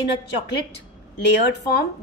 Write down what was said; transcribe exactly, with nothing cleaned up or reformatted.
In a chocolate layered form.